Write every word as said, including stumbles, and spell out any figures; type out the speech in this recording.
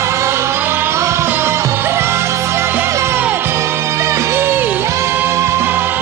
רץ לדלת.